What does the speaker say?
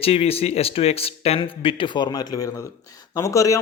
HEVC S2X 10 bit ഫോർമാറ്റിൽ വരുന്നത്. നമുക്കറിയാം.